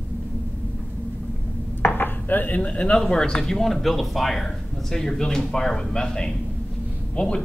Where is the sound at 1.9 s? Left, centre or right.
Left.